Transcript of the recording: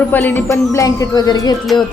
रुपालीने पण ब्लँकेट वगैरे घेतले होते.